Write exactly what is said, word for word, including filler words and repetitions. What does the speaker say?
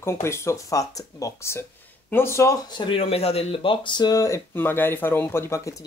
Con questo Fat Box. Non so se aprirò metà del box e magari farò un po' di pacchetti.